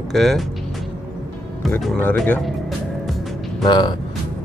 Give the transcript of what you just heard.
Oke, klik menarik ya. Nah,